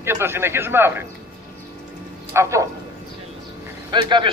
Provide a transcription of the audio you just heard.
Και το συνεχίζουμε αύριο. Αυτό. Θέλει κάποιος.